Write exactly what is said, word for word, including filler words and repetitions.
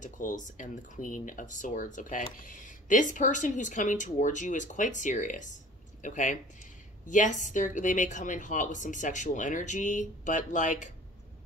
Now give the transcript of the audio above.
Pentacles and the Queen of Swords, okay? This person who's coming towards you is quite serious, okay? Yes, they they may come in hot with some sexual energy, but like,